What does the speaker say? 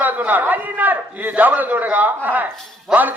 ఉన్నాడు. ఈ జాబులు చూడగా వాని.